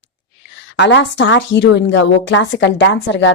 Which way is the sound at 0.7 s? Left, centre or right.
Left.